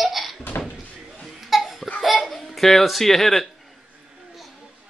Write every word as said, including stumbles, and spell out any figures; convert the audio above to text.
Okay, let's see you hit it.